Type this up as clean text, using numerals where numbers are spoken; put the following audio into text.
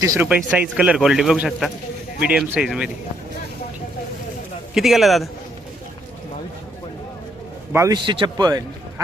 30 रुपये. Size, colour, quality बघू शकता, मीडियम साईजमध्ये. किती गेला दादा? 2256.